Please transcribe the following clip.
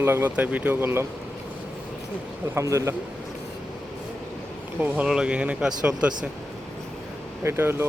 লাগলো তাই ভিডিও করলাম। আলহামদুলিল্লাহ, খুব ভালো লাগে। এখানে কাজ চলতেছে। এটা হলো।